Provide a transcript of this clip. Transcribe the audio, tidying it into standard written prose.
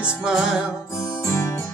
Smile.